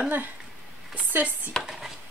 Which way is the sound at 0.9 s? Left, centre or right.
Right.